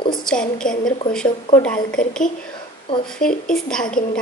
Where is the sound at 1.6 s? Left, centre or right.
Centre.